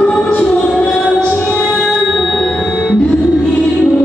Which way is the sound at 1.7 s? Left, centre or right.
Centre.